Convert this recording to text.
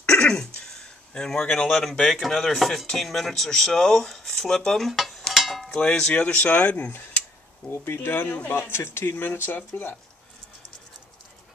And we're going to let them bake another 15 minutes or so. Flip them, glaze the other side, and we'll be done about 15 minutes after that.